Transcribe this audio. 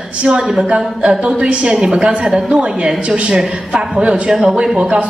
希望你们都兑现你们刚才的诺言，就是发朋友圈和微博告诉。